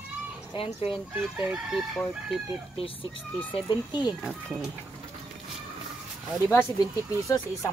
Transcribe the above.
10, 20, 30, 40, 50, 60, 70. Okay. O, di ba? 70 pesos, isang